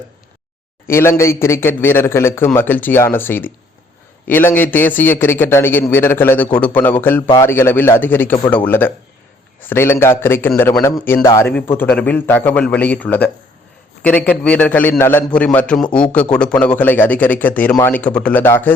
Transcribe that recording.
இலங்கை cricket வீரர்களுக்கு மகிழ்ச்சியான செய்தி. இலங்கை தேசிய கிரிக்கெட் அணியின் வீரர்களது கொடுப்பனவுகள் பாரியளவில் அதிகரிக்கப்பட உள்ளது. ஸ்ரீலங்கா கிரிக்கெட் நிறுவனம் இந்த அறிவிப்பு தொடர்பில் தகவல் வெளியிட்டுள்ளது. கிரிக்கெட் வீரர்களின் நலன்புரி மற்றும் ஊக்க கொடுப்பனவுகளை அதிகரிக்க தீர்மானிக்கப்பட்டுள்ளதாக.